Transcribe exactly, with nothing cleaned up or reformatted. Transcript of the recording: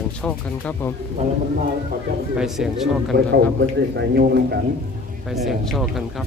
ยงโชคกันครับผม ไปเสี่ยงโชคกันนะครับ ไปใส่โยงนำกัน ไปเสี่ยงโชคกันครับ